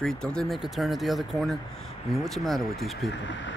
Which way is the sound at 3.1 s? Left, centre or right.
Left.